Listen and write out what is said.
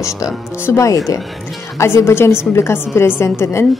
Subay idi. Azərbaycan Respublikası Prezidentinin